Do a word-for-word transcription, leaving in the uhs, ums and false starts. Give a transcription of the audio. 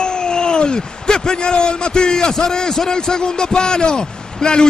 Gol de Peñarol, Matías Arezo en el segundo palo. La lucha.